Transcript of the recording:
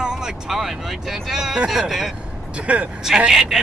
Like time, like dun, dun, dun, dun. Chicken.